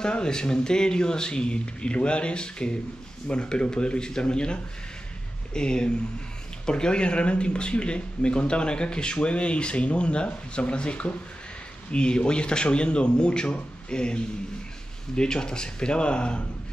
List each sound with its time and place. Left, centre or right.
0.0 s speech: centre